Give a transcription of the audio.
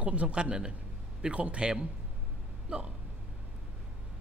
ຄວາມສຳຄັນອັນນັ້ນ ເປັນຂອງແຖມເນາະ.